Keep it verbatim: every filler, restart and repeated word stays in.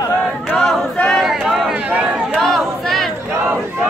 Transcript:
या हुसैन, या हुसैन।